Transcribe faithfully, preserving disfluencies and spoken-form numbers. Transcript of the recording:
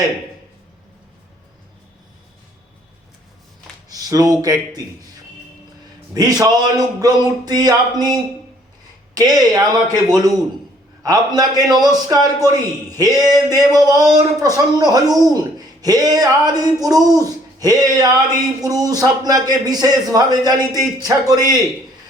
শ্লোক একত্রিশ। ভীষণ উগ্রমূর্তি আপনি কে আমাকে বলুন, আপনাকে নমস্কার করি। হে দেববর প্রসন্ন হউন, হে আদি পুরুষ, হে আদি পুরুষ, আপনাকে বিশেষভাবে জানিতে ইচ্ছা করি।